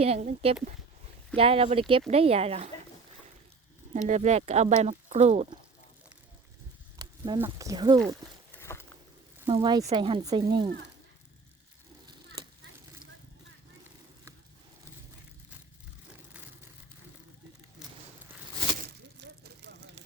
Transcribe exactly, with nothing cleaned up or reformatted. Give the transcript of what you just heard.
ทีหนึ่งต้องเก็บ ยายเราบ่ได้เก็บได้ยายเรา นั่นเริ่มแรกก็เอาใบมะกรูด ใบมะกรูด มาไว้ใส่หั่นใส่นี่